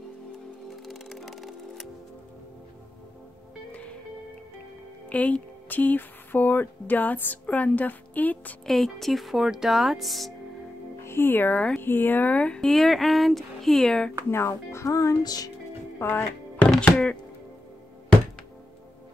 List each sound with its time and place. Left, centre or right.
0.8 s music: centre
5.1 s speech: centre
8.6 s speech: centre
11.1 s speech: left
11.8 s speech: left; by 14.1 s centre
14.3 s speech: left
16.0 s speech: left
16.9 s speech: centre